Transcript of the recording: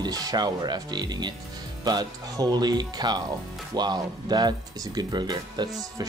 A shower after eating it. But holy cow, wow, that is a good burger, that's for